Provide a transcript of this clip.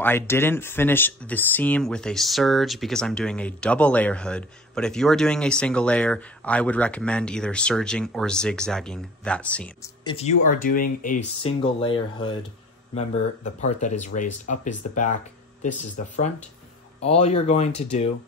I didn't finish the seam with a serge because I'm doing a double layer hood, but if you're doing a single layer, I would recommend either serging or zigzagging that seam. If you are doing a single layer hood, remember the part that is raised up is the back, this is the front. All you're going to do